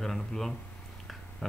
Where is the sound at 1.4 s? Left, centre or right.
Centre.